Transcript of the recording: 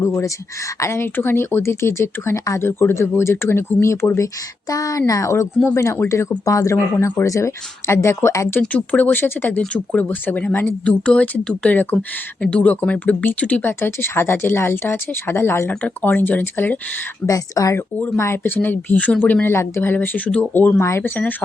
করেছে। আর আমি একটুখানি ওদেরকে যে একটুখানি আদর করে দেবো, যে একটুখানি ঘুমিয়ে পড়বে, তা না, ওরা ঘুমোবে না, উল্টে এরকম বাঁদরামো পোনা করে যাবে। আর দেখো একজন চুপ করে বসে আছে তো একজন চুপ করে বসে থাকবে না, মানে দুটো হয়েছে, দুটো এরকম দু রকমের পুরো বিচুটি পাতা হয়েছে, সাদা যে লালটা আছে, সাদা লাল নাটা অরেঞ্জ অরেঞ্জ কালারের, ব্যাস। আর ওর মায়ের পেছনে ভীষণ পরিমাণে লাগতে ভালোবাসে, শুধু ওর মায়ের পেছনে।